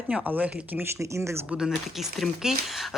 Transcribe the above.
Але глікемічний індекс буде не такий стрімкий.